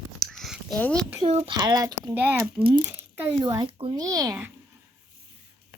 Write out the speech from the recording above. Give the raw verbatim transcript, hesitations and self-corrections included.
매니큐어 발라줄 건데 무슨 색깔로 할 거니?